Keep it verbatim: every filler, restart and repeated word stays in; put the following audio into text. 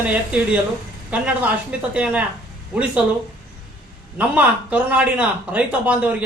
ಎತ್ತಿ ಹಿಡಿಯಲು, ಕನ್ನಡದ ಅಸ್ಮಿತತೆಯನ್ನು ಉಳಿಸಲು, ನಮ್ಮ ಕರುನಾಡಿನ ರೈತ ಬಾಂಧವರಿಗೆ.